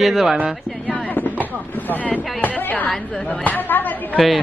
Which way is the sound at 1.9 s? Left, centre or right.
Left.